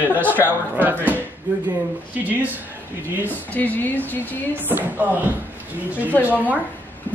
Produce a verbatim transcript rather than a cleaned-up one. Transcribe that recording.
That strat worked perfect. Good game. G G's. G G's. G G's, G G's. Oh, G G's. Should we play one more?